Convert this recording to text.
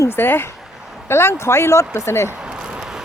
เสยกำลังถอยรถไปซะเนี่ย